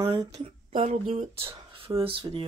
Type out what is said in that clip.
I think that'll do it for this video.